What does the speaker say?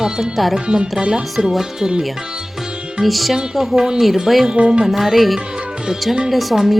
आपण तारक मंत्राला सुरुवात करूया. निशंक हो, निर्भय हो मनारे, प्रचंड स्वामी.